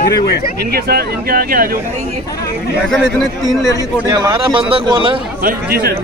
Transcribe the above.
घिरे हुए हैं। इनके साथ इनके आगे आ जाओ। भाई साहब इतने 3 लेयर की कोटिंग। हमारा बंदा कौन है? जी सर।